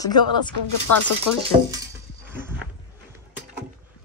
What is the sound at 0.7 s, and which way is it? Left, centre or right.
Speech, left.